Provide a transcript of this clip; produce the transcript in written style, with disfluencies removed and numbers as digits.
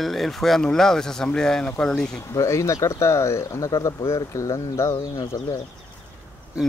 Él fue anulado esa asamblea en la cual eligen. Pero hay una carta poder que le han dado en la asamblea.